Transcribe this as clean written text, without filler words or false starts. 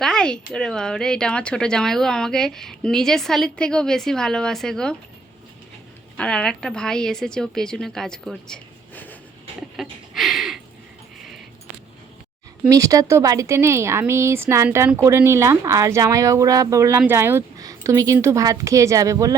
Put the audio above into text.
তাই? ওরে বাবারে, এটা আমার ছোটো জামাইবাবু আমাকে নিজের শালির থেকেও বেশি ভালোবাসে গো। আর একটা ভাই এসেছে, ও পেছনে কাজ করছে। মিস্টার তো বাড়িতে নেই, আমি স্নান টান করে নিলাম। আর জামাইবাবুরা বললাম, জামাইবাবু তুমি কিন্তু ভাত খেয়ে যাবে। বললো।